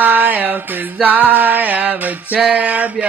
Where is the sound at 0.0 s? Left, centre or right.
Right.